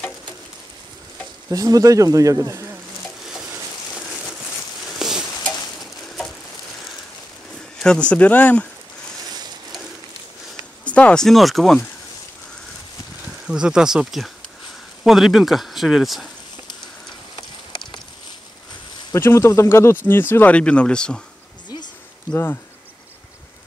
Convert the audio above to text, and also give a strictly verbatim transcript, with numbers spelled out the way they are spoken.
Да сейчас мы дойдем до ягоды. Сейчас собираем. Осталось немножко, вон. Высота сопки. Вон рябинка шевелится. Почему-то в этом году не цвела рябина в лесу. Здесь? Да.